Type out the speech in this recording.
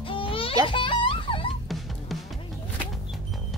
Yep.